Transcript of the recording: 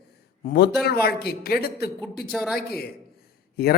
முதல் வாழ்க்கை கெடுத்து குட்டிச்சவராக்கி.